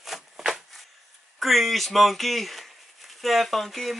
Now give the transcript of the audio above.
Grease monkey, that funky.